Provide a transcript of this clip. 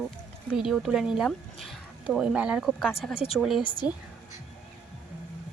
Video তুলে নিলাম। তো এই মেলার খুব কাছাকাছি চলে এসেছি।